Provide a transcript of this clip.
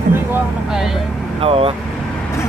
Hawa.